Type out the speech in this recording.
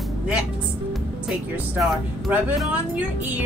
Next, take your star, rub it on your ear.